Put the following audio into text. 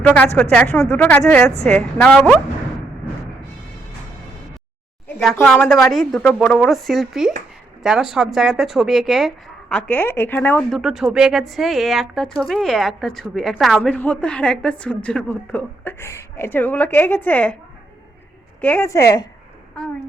দুটো কাজ করছে একসঙ্গে, দুটো কাজ হয়ে যাচ্ছে না বাবু? দেখো আমাদের বাড়ি দুটো বড় বড় শিল্পী, যারা সব জায়গাতে ছবি এঁকে আঁকে। এখানেও দুটো ছবি এঁকেছে, এ একটা ছবি, এ একটা ছবি, একটা আমের মতো আর একটা সূর্যের মতো। এই ছবিগুলো কে এঁকেছে? কে এঁকেছে?